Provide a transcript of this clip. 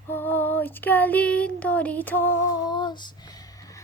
Hoş geldin Doritos.